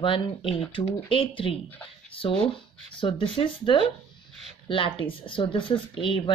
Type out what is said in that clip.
A2, A3. So this is the lattice. So this is A1.